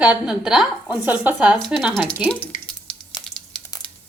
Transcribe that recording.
ಆದ ನಂತರ ಒಂದು ಸ್ವಲ್ಪ ಸಾಸಿವೆನ ಹಾಕಿ.